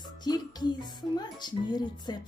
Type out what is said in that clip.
Тільки смачні рецепти.